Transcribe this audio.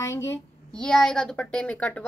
आएंगे। ये आएगा दुपट्टे में कट।